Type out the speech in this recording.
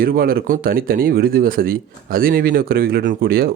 இருபாலருக்கும் தனித்தனி விடுதி வசதி, அதிநவீன கருவிகளுடன் கூடிய.